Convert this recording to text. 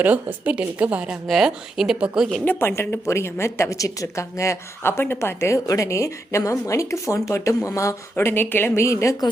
ஹாஸ்பிட்டலுக்கு வராங்க. இந்த பக்கம் என்ன பண்ணுறேன்னு புரியாமல் தவிச்சிட்டு இருக்காங்க. அப்படின்னு பார்த்து உடனே நம்ம மணிக்கு ஃபோன் போட்டு மாமா உடனே கிளம்பி இந்த